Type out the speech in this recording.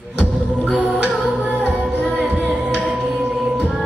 Govardhana.